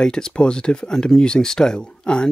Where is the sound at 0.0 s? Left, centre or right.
Centre.